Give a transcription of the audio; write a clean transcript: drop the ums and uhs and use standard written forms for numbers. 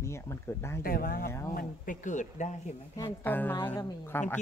เนี่ยมันเกิดได้อยู่ แต่ว่า แล้ว มันไปเกิดได้เห็นไหม นั่นต้นไม้ก็มี ความ